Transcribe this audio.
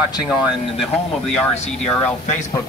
Watching on the home of the RCDRL Facebook